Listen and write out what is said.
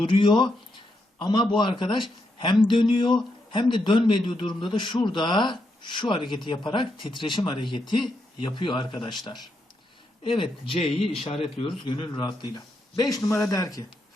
Duruyor ama bu arkadaş hem dönüyor hem de dönmediği durumda da şurada şu hareketi yaparak titreşim hareketi yapıyor arkadaşlar. Evet, C'yi işaretliyoruz gönül rahatlığıyla. 5 numara der ki.